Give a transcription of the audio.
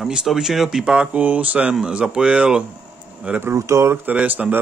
Na místo obyčejného pípáku jsem zapojil reproduktor, který je standardní.